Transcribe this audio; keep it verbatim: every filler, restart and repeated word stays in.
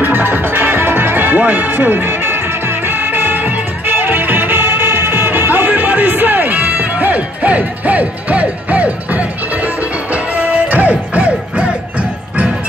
One, two. Everybody sing! Hey, hey, hey, hey, hey! Hey, hey, hey!